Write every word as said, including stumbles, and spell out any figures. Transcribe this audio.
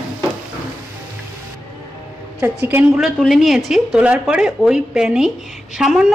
আচ্ছা, চিকেনগুলো তুলে নিয়েছি। তোলার পরে ওই প্যানেই সামান্য